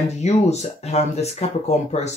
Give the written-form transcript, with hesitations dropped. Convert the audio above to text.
And use this Capricorn person.